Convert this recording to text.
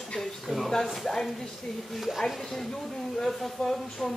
Spricht. Genau. Und dass eigentlich die eigentliche Judenverfolgung schon.